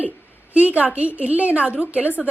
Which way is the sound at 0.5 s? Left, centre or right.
Right.